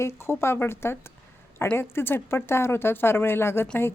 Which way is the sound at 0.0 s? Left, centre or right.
Left.